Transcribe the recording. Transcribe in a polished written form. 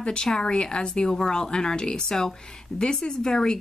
The Chariot as the overall energy. So this is very